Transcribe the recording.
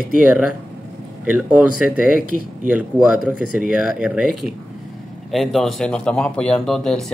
Tierra, el 11 TX y el 4 que sería RX. Entonces nos estamos apoyando del